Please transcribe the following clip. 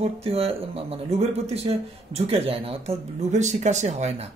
হয়ে, মানে লোভের প্রতি সে ঝুঁকে যায় না, অর্থাৎ লোভের শিকার সে হয় না।